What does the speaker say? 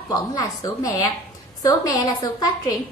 Vẫn là sữa mẹ. Sữa mẹ là sự phát triển.